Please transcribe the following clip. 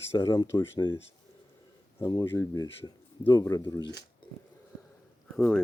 Грам точно є. А може, і більше. Добре, друзі. Хвилин.